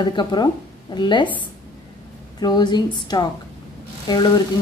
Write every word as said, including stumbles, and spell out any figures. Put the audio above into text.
அதுக்கப்புறம் less closing stock எவ்வளோ இருக்குங்க?